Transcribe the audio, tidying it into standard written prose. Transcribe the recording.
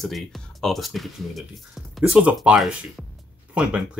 Of the sneaker community. This was a fire shoe, point blank.